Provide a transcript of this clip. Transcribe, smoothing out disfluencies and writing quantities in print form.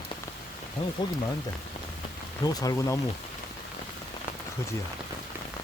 방금 고기 많은데. 요 살구나무. 크지야.